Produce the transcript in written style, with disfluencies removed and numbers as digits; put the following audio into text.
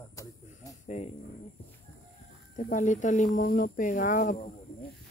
Sí. Este palito de limón no pegaba.